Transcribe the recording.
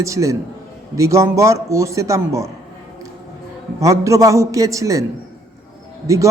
ছিলেন? দিগম্বর ও শ্বেতাম্বর। ভদ্রবাহু কে ছিলেন?